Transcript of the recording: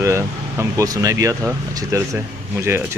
हमको सुनाई दिया था अच्छी तरह से, मुझे अच्छी।